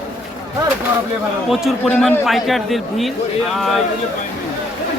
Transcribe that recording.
প্রচুর পরিমাণ পাইকারদের ভিড়। আর।